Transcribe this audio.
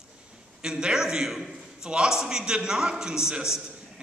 In their view, philosophy did not consist